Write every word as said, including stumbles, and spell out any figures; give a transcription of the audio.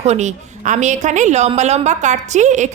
এখনই আমি এখানে লম্বা লম্বা কাটছি।